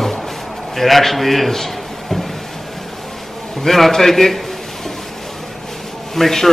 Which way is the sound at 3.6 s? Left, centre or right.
Centre.